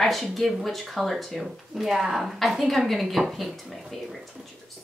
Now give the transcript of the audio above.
I should give which color to. Yeah. I think I'm going to give pink to my favorite teachers.